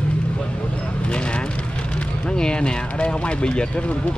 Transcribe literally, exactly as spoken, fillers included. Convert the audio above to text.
Vậy hả? Nó nghe nè, ở đây không ai bị dịch hết. Cuối.